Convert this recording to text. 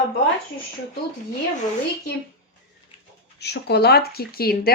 Бачу, що тут є великі шоколадки Кіндер.